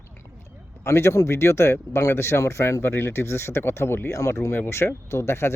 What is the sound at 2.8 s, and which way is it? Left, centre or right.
Speech, left.